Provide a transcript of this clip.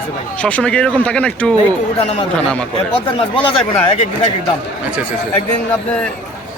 সবসময় কি এরকম থাকে না একটু একটু উঠানামা? উঠানামা করে। পদ্মার মাছ বলা যাবে না, এক একদিন এক এক দাম। আচ্ছা আচ্ছা আচ্ছা। একদিন আপনি।